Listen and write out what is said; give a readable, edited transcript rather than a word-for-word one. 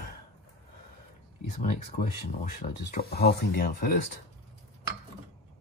Here's my next question, or should I just drop the whole thing down first?